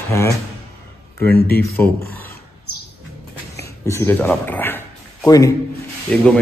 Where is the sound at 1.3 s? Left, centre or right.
Left.